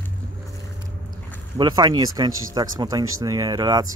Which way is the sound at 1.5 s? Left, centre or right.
Centre.